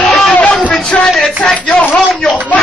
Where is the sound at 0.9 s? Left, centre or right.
Left.